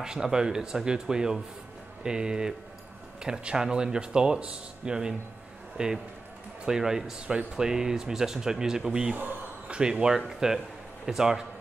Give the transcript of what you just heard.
Passionate about. It's a good way of kind of channeling your thoughts, you know what I mean? Playwrights write plays, musicians write music, but we create work that is our